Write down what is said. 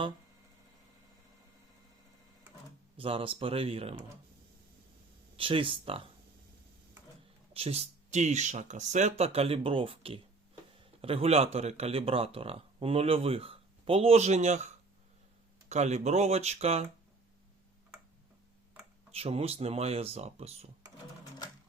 Зараз перевіримо. Чиста. Чистіша касета калібровки. Регулятори калібратора у нульових положеннях. Калібровочка. Чомусь немає запису.